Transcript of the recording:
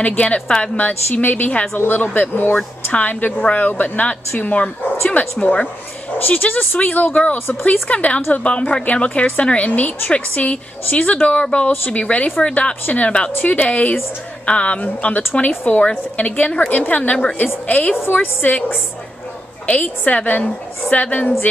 And again, at 5 months, she maybe has a little bit more time to grow, but not too much more. She's just a sweet little girl, so please come down to the Baldwin Park Animal Care Center and meet Trixie. She's adorable. She'll be ready for adoption in about 2 days, on the 24th. And again, her impound number is A4687700.